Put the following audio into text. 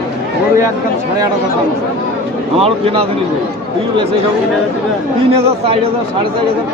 গরু একদম 8,500 দাম আছে। আমারও কেনা জিনিস ভাই, তুই বেঁচে খাবো। 3,000, 4,000, 4,500।